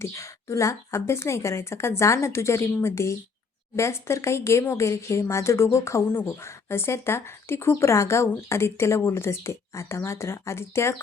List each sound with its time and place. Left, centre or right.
0.0 s speech: left